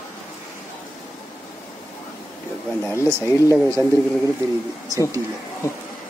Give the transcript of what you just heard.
நல்ல சைடில் சந்திருக்கிறது தெரியுது சட்டியில்.